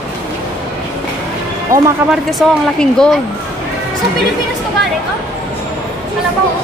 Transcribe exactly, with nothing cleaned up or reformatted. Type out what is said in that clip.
Oh, mga kamarites, oh, ang laking gold. Sa Pilipinas to galing, oh. Kalabaw.